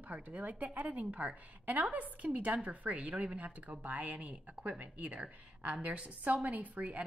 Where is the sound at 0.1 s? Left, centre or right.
Right.